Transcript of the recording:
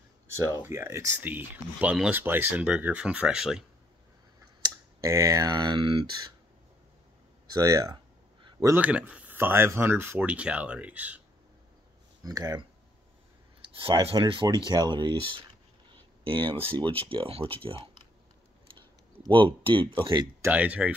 So yeah, it's the Bunless Bison Burger from Freshly. And so yeah, we're looking at 540 calories. Okay. 540 calories. And let's see, where'd you go? Where'd you go? Whoa, dude. Okay, dietary